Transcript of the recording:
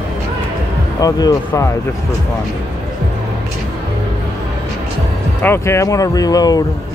I'll do a 5 just for fun. Okay, I'm going to reload.